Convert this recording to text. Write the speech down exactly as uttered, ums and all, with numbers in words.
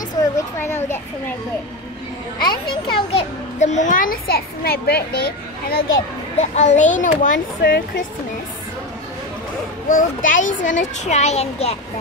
Or which one I'll get for my birthday. I think I'll get the Moana set for my birthday, and I'll get the Elena one for Christmas. Well, Daddy's gonna try and get them.